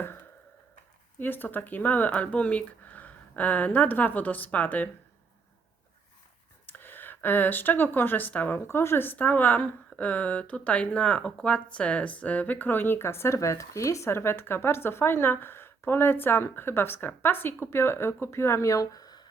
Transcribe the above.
Jest to taki mały albumik na dwa wodospady. Z czego korzystałam? Korzystałam tutaj na okładce z wykrojnika serwetki. Serwetka bardzo fajna, polecam. Chyba w Scrap Pasji kupiłam ją.